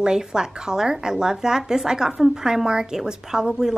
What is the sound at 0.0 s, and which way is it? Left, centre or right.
A woman's voice, centre.